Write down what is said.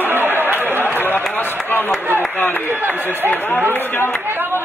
Για να περάσει πάνω από το δοκάρι της εστίας του Μούτσια.